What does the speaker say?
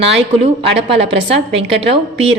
నాయకులు అడపాల ప్రసాద్, వెంకట్రావు, పి.